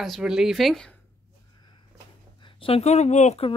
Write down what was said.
As we're leaving. So I'm going to walk around.